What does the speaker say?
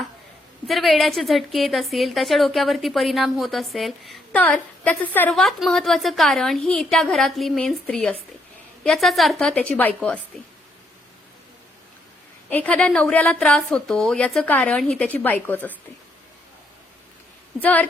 जर वेड्याचे झटके येत असेल, त्याच्या डोक्यावरती परिणाम होत असेल, तर त्याचं सर्वात महत्वाचं कारण ही त्या घरातली मेन स्त्री असते. याचाच अर्थ त्याची बायको असते. एखाद्या नवऱ्याला त्रास होतो याचं कारण ही त्याची बायकोच असते. जर